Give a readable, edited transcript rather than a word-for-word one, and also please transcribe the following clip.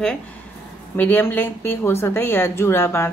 है, medium length भी हो सकता है या जूड़ा बांध।